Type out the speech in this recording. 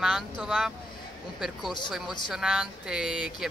Mantova, un percorso emozionante. Chi è